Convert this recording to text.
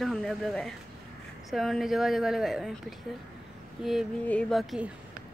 हमने अब लगाया, सर ने जगह जगह लगाए हुए हैं पीटीसीएल। ये भी बाकी।